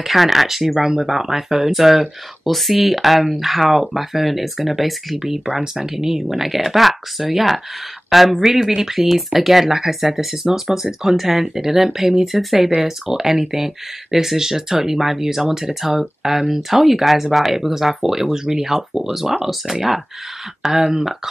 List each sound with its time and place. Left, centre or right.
0.0 s speech: centre
0.7 s speech: centre
8.6 s speech: centre